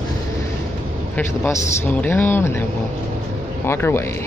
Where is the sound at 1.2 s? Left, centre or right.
Centre.